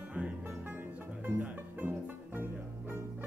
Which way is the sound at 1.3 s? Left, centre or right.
Right.